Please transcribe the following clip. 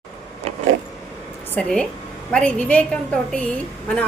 సరే, మరి వివేకంతో మన